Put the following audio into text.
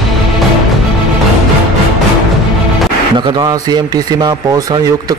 Nakhatrana સીએમટીસીમાં પોષણયુક્ત